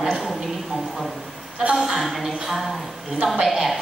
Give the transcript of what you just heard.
ราชวงศ์นิมิตมงคลก็ต้องอ่านกันในค่ายหรือต้องไปแอบ